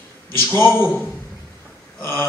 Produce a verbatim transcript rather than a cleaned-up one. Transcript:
Biškovu.